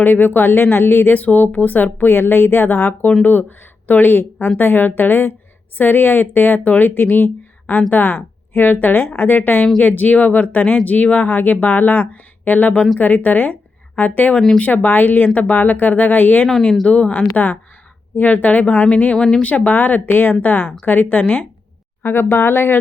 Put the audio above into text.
ತೊಳಿಬೇಕು, ಅಲ್ಲೇ ನಲ್ಲಿ ಇದೆ, ಸೋಪು ಸರ್ಪು ಎಲ್ಲ ಇದೆ, ಅದು ಹಾಕ್ಕೊಂಡು ತೊಳಿ ಅಂತ ಹೇಳ್ತಾಳೆ. ಸರಿ ಅತ್ತೆ, ತೊಳಿತೀನಿ ಅಂತ ಹೇಳ್ತಾಳೆ. ಅದೇ ಟೈಮ್ಗೆ ಜೀವ ಬರ್ತಾನೆ. ಜೀವ ಹಾಗೆ ಬಾಲ ಎಲ್ಲ ಬಂದು ಕರೀತಾರೆ. ಅತ್ತೆ ಒಂದು ನಿಮಿಷ ಬಾ ಇಲ್ಲಿ ಅಂತ ಬಾಲ ಕರೆದಾಗ, ಏನೋ ನಿಂದು ಅಂತ ಹೇಳ್ತಾಳೆ ಭಾಮಿನಿ. ಒಂದು ನಿಮಿಷ ಬಾರತ್ತೆ ಅಂತ ಕರೀತಾನೆ. ಆಗ ಬಾಲ.